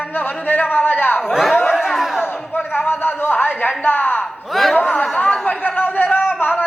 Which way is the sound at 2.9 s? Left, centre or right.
Left.